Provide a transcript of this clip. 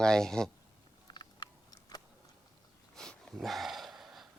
Ngày.